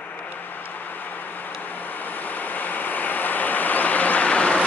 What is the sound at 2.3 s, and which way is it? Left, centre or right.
Vehicle, left.